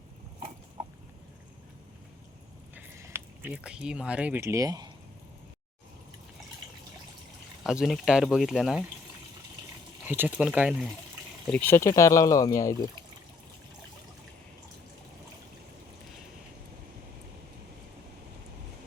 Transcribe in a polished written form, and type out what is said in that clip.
एक ही म्हारई भेटली आहे. अजून एक टायर बघितलं ना, ह्याच्यात पण काय नाही. रिक्षाचे टायर लावला मी आहे.